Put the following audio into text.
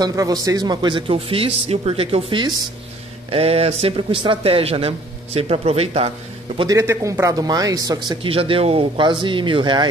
Mostrando pra vocês uma coisa que eu fiz e o porquê que eu fiz, é sempre com estratégia, né? Sempre aproveitar. Eu poderia ter comprado mais, só que isso aqui já deu quase R$ 1.000.